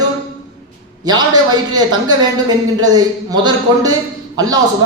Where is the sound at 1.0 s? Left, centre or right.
Centre.